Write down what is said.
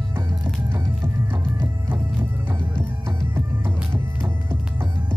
(no speech)